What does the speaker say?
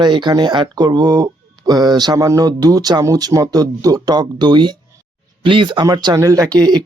এখানে অ্যাড করব সামান্য 2 চামচ মতো টক দই। প্লিজ আমার চ্যানেলটাকে।